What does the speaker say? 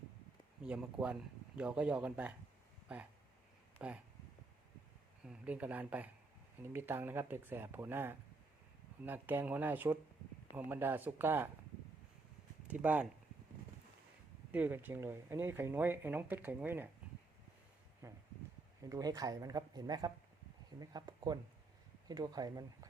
อย่ามากวนหยอกก็หยอกกันไป ไป ไป เล่นกระดานไป อันนี้มีตังค์นะครับเด็กแสบหัวหน้าแกงหัวหน้าชุดของบรรดาซุก้า ที่บ้าน ดื้อกันจริงเลย อันนี้ไข่น้อยไอ้น้องเป็ดไข่น้อยเนี่ย ให้ดูให้ไข่มันครับ เห็นไหมครับ เห็นไหมครับทุกคน ให้ดูไข่มัน